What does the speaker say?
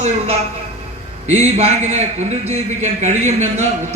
ഈ ബാങ്കിനെ പുനരുജ്ജീവിപ്പിക്കാൻ കഴിയുമെന്ന്.